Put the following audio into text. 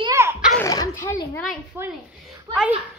Yeah, I'm telling, that ain't funny.